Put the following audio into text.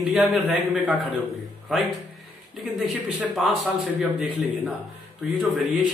India में rank में कहाँ खड़े होंगे, राइट। लेकिन देखिए पिछले 5 साल से भी आप देख लेंगे ना, तो ये जो वेरिएशन।